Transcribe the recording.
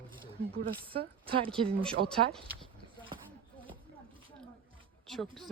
Burası terk edilmiş otel. Çok güzel.